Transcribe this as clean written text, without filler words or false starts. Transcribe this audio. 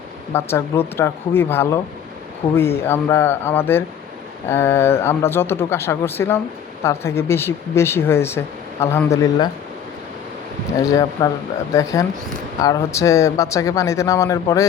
বাচ্চার গ্রোথটা খুবই ভালো, খুবই আমরা যতটুকু আশা করছিলাম তার থেকে বেশি বেশি হয়েছে আলহামদুলিল্লাহ। এই যে আপনার দেখেন, আর হচ্ছে বাচ্চাকে পানিতে নামানোর পরে।